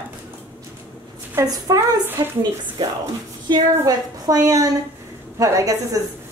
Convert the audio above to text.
As far as techniques go, here with plan, but I guess this is